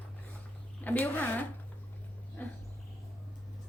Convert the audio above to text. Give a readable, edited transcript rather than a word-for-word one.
อ่ะบิวค่ะ